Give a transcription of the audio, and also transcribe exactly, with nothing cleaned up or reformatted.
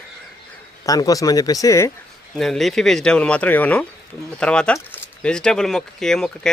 దానికోసం అని చెప్పేసి నేను లీఫీ వెజిటేబుల్ మాత్రం ఇవ్వను. తర్వాత వెజిటేబుల్ మొక్కకి ఏ మొక్కకైనా.